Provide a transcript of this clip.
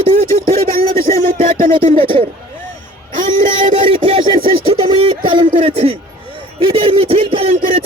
দুই যুগ ধরে বাংলাদেশের মধ্যে একটা নতুন বছর। আমরা এবার ইতিহাসের শ্রেষ্ঠতম ঈদ পালন করেছি, ঈদের মিছিল পালন করেছি।